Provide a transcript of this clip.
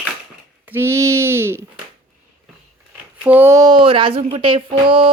3, 4. अजून कुठे? 4.